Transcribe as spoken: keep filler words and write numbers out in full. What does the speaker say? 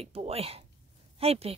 Big boy. Hey, big.